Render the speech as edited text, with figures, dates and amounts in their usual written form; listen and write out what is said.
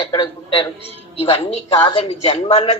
ఎక్కడ పుట్టారు, ఇవన్నీ కాదండి. జన్మ అన్నది.